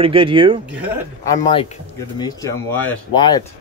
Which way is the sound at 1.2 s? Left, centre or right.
Centre.